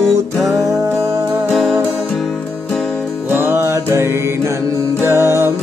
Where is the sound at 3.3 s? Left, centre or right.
Right.